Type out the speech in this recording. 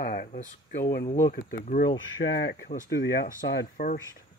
All right, let's go and look at the Grillshack. Let's do the outside first.